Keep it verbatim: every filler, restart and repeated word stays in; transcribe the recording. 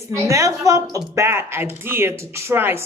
Never a bad idea to try.